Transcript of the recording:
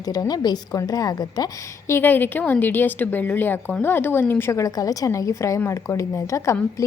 ಬೇಯಿಸ್ಕೊಂಡ್ರೆ ಆಗುತ್ತೆ. ಈಗ ಇದಕ್ಕೆ ಒಂದು ಇಡಿಯಷ್ಟು ಬೆಳ್ಳುಳ್ಳಿ ಹಾಕ್ಕೊಂಡು ಅದು ಒಂದು ನಿಮಿಷಗಳ ಕಾಲ ಚೆನ್ನಾಗಿ ಫ್ರೈ ಮಾಡ್ಕೊಂಡಿದ ನಂತರ ಕಂಪ್ಲೀಟ್.